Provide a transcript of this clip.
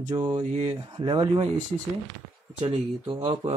जो ये level you है इसी से चलेगी। तो आप।